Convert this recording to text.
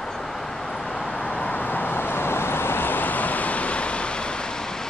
(no speech)